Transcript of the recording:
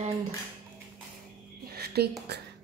And stick.